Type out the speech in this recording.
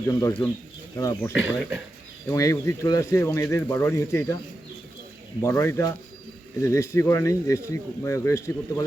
জন 10 জন তারা বসে পড়ায় এবং এই অতীত চলে আসছে। এবং এদের বারোয়ারি হচ্ছে এটা, বারোয়ারিটা এদের রেজিস্ট্রি করা নেই, রেজিস্ট্রি করতে পারলে।